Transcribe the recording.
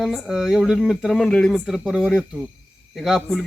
एवढी मित्रमंडळी, मित्र परिवार येतो, एक आपुलकी.